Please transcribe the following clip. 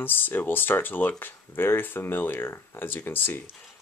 It will start to look very familiar, as you can see.